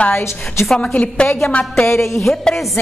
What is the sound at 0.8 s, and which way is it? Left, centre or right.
A woman's voice, left.